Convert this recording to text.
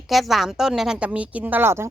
แค่สามต้นเนี่ยท่านจะมีกินตลอดทั้ง